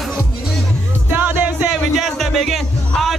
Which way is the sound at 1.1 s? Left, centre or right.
Right.